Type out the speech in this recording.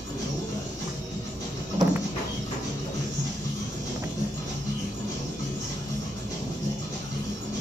(no speech)